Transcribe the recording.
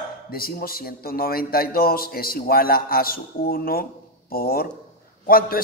Decimos 192 es igual a A sub 1 por, ¿cuánto es?